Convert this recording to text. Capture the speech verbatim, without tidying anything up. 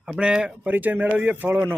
આપણે પરિચય મેળવીએ ફળોનો.